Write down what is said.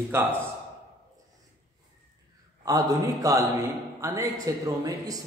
विकास। आधुनिक काल में अनेक क्षेत्रों में इस